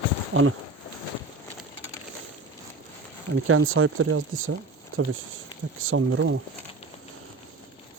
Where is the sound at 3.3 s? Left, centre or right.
Right.